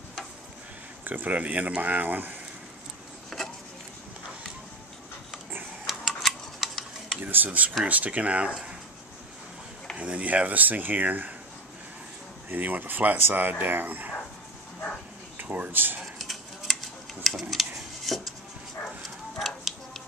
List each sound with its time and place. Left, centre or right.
1.0 s speech: right
5.9 s tick-tock: centre
7.2 s speech: right
9.9 s speech: right
12.4 s speech: right
15.4 s speech: right
16.2 s a sound: centre